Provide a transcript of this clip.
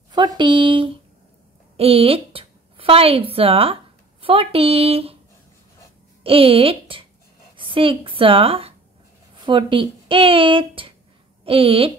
40. 8 5s are 40. 8 6 are 48. 8.